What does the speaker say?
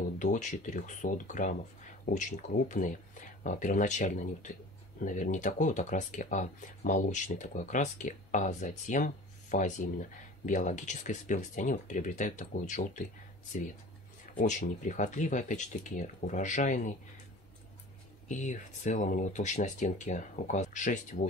До 400 граммов. Очень крупные. Первоначально они, вот, наверное, не такой вот окраски, а молочной такой окраски, а затем в фазе именно биологической спелости они вот приобретают такой вот желтый цвет. Очень неприхотливый, опять же таки, урожайный. И в целом у него толщина стенки указана 6-8.